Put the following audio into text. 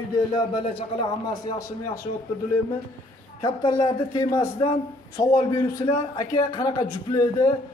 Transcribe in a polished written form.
Uydagilar, bola chaqalar hammasi yaxshimi, yaxshi yotib turdilarmi? Kaptarlarni temasidan savol beribsizlar, aka qanaqa juplaydi?